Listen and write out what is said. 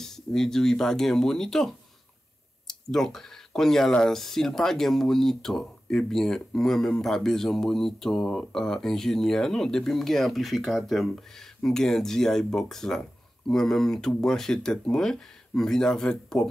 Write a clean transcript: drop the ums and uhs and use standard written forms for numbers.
Li di w li pa gen monitò. Donk, kounye a la, si l pa gen monitò, ebyen, mwen menm m pa bezwen monitò enjenyè a non. Depi m gen anplifikatè m, m gen DI box la. Mwen menm m tou branche tèt mwen, m vin avèk pwòp.